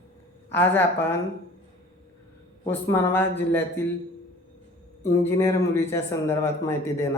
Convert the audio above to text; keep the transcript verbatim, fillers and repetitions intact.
आज आपण उस्मानाबाद जिल्ह्यातील इंजिनियर मुलीच्या संदर्भात माहिती देणार.